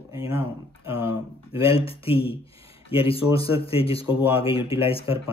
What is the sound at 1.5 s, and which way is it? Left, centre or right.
Speech, centre.